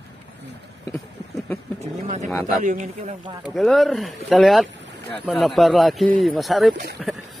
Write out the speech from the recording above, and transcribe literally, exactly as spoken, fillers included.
Mantap. Oke, Lur, kita lihat menebar lagi Mas Arif.